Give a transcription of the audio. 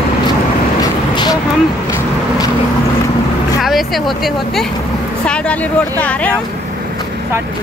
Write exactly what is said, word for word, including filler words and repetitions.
तो हम खावे से होते होते साइड वाले रोड पे आ रहे हैं।